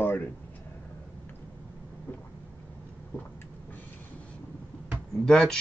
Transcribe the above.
That